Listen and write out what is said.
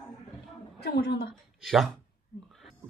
正不正的？行。